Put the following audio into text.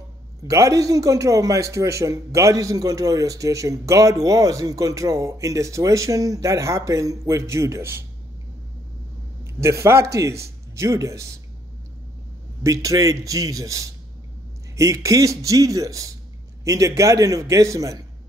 God is in control of my situation. God is in control of your situation. God was in control in the situation that happened with Judas. The fact is, Judas betrayed Jesus. He kissed Jesus in the Garden of Gethsemane.